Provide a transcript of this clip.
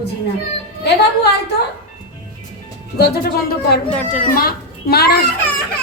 বুঝি না। এ বাবু আয় তো, দরজাটা বন্ধ কর। মারা।